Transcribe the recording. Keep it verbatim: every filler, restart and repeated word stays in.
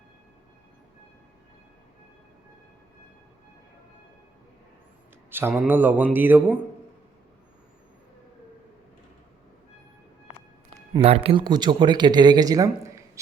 সামান্য লবণ দিয়ে দেবো। নারকেল কুচো করে কেটে রেখেছিলাম।